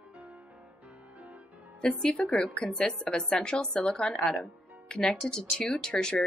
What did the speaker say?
The SIFA group consists of a central silicon atom connected to two tertiary